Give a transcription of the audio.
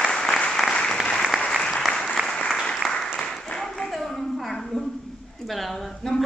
E non potevo non farlo. Brava. Non.